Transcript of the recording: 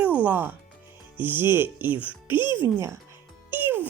Крила є і в півня, і в